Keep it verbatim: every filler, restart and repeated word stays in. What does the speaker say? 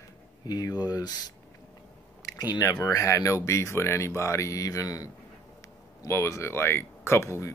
He was, he never had no beef with anybody. Even, what was it, like, couple